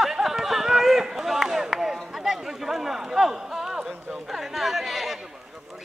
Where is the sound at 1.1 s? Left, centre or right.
Centre.